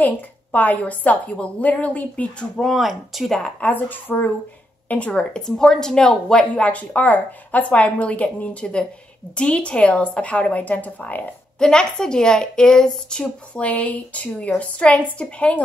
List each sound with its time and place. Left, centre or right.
0.0 s a woman's voice: left
2.6 s speech: centre
3.3 s speech: centre
3.6 s a woman's voice: left
11.6 s speech: centre
13.6 s a woman's voice: left